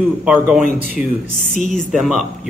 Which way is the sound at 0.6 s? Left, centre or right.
Left.